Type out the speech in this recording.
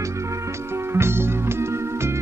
(no speech)